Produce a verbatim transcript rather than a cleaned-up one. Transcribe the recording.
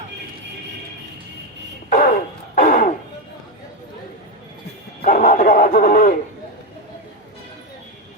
ಕರ್ನಾಟಕ ರಾಜ್ಯದಲ್ಲಿ.